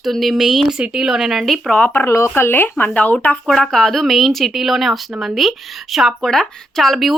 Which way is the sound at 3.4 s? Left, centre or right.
Centre.